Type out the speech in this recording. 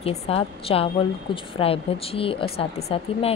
के साथ चावल, कुछ फ्राई भजिए और साथ ही साथ ही मैगी।